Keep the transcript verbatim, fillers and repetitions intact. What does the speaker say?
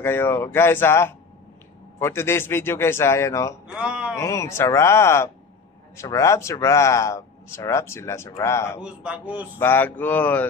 Kayo. Guys, ha? For today's video, guys, ha, ayan, oh. Mm, sarap. Sarap, sarap. Sarap sila, sarap. Bagus, bagus. Bagus.